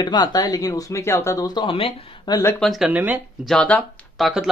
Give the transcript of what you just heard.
में आता है, लेकिन उसमें क्या होता है दोस्तों, हमें लग पंच करने में ज्यादा ताकत।